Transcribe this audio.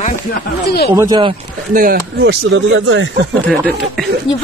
这个我们这那个弱势的都在这里。对对对。你。